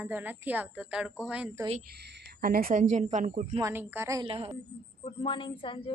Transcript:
વાંધો નથી આવતો, તડકો હોય ને તોય. અને સંજુને પણ ગુડ મોર્નિંગ કરાવી લો. Good morning Sanju.